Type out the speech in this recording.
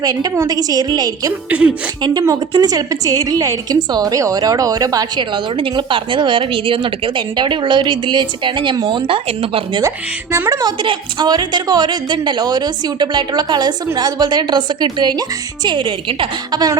എന്റെ മോന്തയ്ക്ക് ചേരില്ലായിരിക്കും, എന്റെ മുഖത്തിന് ചിലപ്പോൾ ചേരില്ലായിരിക്കും. സോറി, ഓരോടോ ഓരോ ഭാഷയുള്ളൂ. അതുകൊണ്ട് നിങ്ങൾ പറഞ്ഞത് വേറെ രീതിയിലൊന്നും എടുക്കരുത്. എന്റെ അവിടെ ഉള്ള ഒരു ഇതിൽ വെച്ചിട്ടാണ് ഞാൻ മോന്ത എന്ന് പറഞ്ഞത്. നമ്മുടെ മുഖത്തിന് ഓരോരുത്തർക്കും ഓരോ ഇതുണ്ടല്ലോ, ഓരോ സ്യൂട്ടബിൾ ആയിട്ടുള്ള കളേഴ്സും അതുപോലെ തന്നെ ഡ്രസ്സൊക്കെ ഇട്ട് കഴിഞ്ഞാൽ ചേരുമായിരിക്കും കേട്ടോ. അപ്പോൾ നമ്മുടെ